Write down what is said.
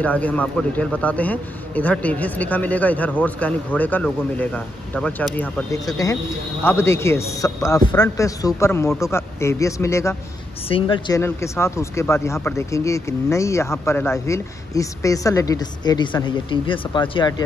आगे हम आपको डिटेल बताते हैं। इधर TVS लिखा मिलेगा, इधर हॉर्स का यानी घोड़े का लोगो मिलेगा, डबल चाबी यहाँ पर देख सकते हैं। अब देखिए फ्रंट पे सुपर मोटो का ABS मिलेगा सिंगल चैनल के साथ। उसके बाद यहाँ पर देखेंगे एक नई यहाँ पर alloy wheel special edition है ये TVS Apache RTR।